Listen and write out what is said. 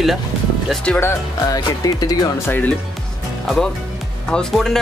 ഇല്ല, ജസ്റ്റ് ഇവിടെ കെട്ടിയിട്ടിരിക്കുകയാണ് സൈഡിൽ. അപ്പോൾ ഹൗസ് ബോട്ടിന്റെ.